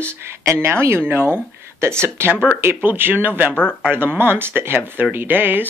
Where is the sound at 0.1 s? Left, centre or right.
Right.